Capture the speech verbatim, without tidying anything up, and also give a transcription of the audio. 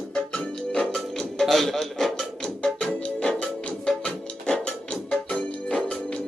Hello.